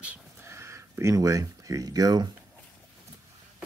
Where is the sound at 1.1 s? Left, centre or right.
Right.